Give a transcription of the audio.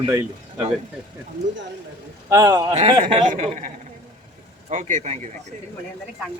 ഉണ്ടായില്ലേ? അതെ. ആ. Okay, thank you, thank you. എന്തായാലും.